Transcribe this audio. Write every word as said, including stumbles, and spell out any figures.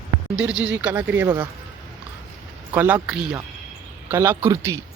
मंदिरची जी कलाक्रिया बघा, कलाक्रिया, कलाकृती.